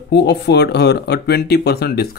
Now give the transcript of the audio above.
who offered her a 20% discount.